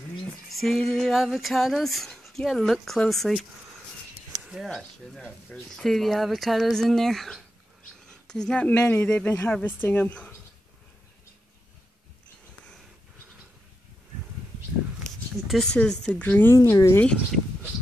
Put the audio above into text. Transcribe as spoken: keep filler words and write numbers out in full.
See the avocados? You gotta look closely. Yeah, you know, See the avocados in there? There's not many. They've been harvesting them. This is the greenery.